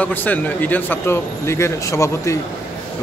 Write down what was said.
করছেন ইডেন ছাত্র লীগের সভাপতি।